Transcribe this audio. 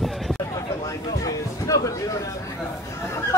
Different languages. No, but.